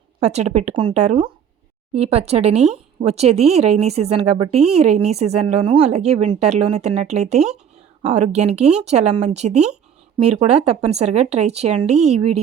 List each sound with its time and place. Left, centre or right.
0.2 s speech: right